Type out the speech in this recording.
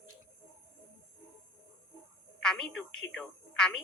আমি দুঃখিত। আমি।